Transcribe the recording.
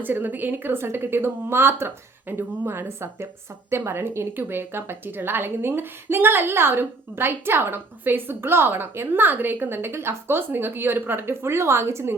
കാണിച്ചിരുന്നത്. എനിക്ക് റിസൾട്ട് കിട്ടിയത് മാത്രം. എന്റെ ഉമ്മയാണ് സത്യം. സത്യം പറയണം, എനിക്ക് ഉപയോഗിക്കാൻ പറ്റിയിട്ടുള്ള, അല്ലെങ്കിൽ നിങ്ങളെല്ലാവരും ബ്രൈറ്റ് ആവണം, ഫേസ് ഗ്ലോ ആവണം എന്ന് ആഗ്രഹിക്കുന്നുണ്ടെങ്കിൽ അഫ്കോഴ്സ് നിങ്ങൾക്ക് ഈ ഒരു പ്രോഡക്റ്റ് ഫുള്ള് വാങ്ങിച്ച്.